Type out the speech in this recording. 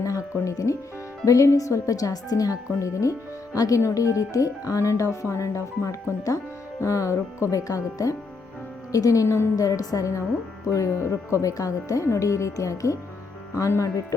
ಹಾಕ್ಕೊಂಡಿದ್ದೀನಿ. ಬೆಳ್ಳುಳ್ಳಿ ಸ್ವಲ್ಪ ಜಾಸ್ತಿನೇ ಹಾಕ್ಕೊಂಡಿದ್ದೀನಿ. ಹಾಗೆ ನೋಡಿ, ಈ ರೀತಿ on and off, on and off ಮಾಡ್ಕೊತ ರುಬ್ಕೋಬೇಕಾಗುತ್ತೆ. ಇದನ್ನು ಇನ್ನೊಂದೆರಡು ಸಾರಿ ನಾವು ರುಬ್ಕೋಬೇಕಾಗುತ್ತೆ. ನೋಡಿ, ಈ ರೀತಿಯಾಗಿ ಆನ್ ಮಾಡಿಬಿಟ್ಟು.